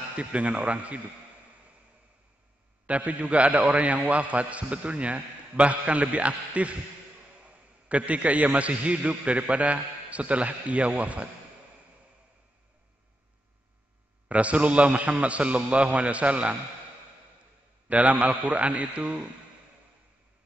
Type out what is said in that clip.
Aktif dengan orang hidup. Tapi juga ada orang yang wafat sebetulnya bahkan lebih aktif ketika ia masih hidup daripada setelah ia wafat. Rasulullah Muhammad sallallahu alaihi wasallam dalam Al-Quran itu.